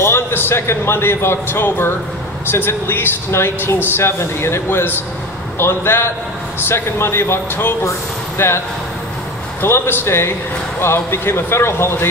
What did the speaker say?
On the second Monday of October since at least 1970, and it was on that second Monday of October that Columbus Day became a federal holiday.